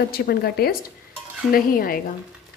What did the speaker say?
कच्चेपन का टेस्ट नहीं आएगा।